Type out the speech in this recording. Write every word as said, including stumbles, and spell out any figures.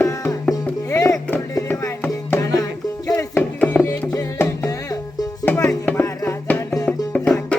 हे कोंडदेवाने त्याला खेळ शिकविले खेळण शिवाजी महाराजानं.